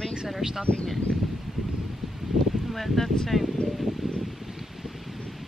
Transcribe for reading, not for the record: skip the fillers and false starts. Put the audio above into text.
Banks that are stopping it. Well, that's same.